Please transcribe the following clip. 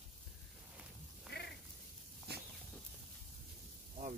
Abi.